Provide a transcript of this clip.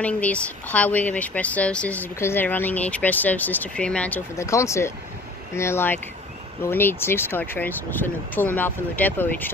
Running these High Wycombe Express services is because they're running express services to Fremantle for the concert, and they're like, well, we need 6-car trains, so we're just going to pull them out from the depot each